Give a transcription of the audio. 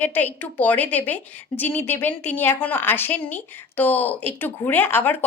একটু পরে দেবে, যিনি দেবেন তিনি এখনও আসেননি, তো একটু ঘুরে আবার।